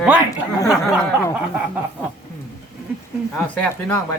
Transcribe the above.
ว้าย เอาแซ่บพี่น้องบัด